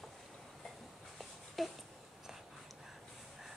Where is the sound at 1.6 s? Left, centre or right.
Centre.